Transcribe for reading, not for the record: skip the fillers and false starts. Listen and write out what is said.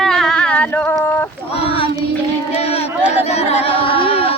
आलो.